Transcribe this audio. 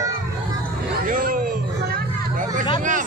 Yo.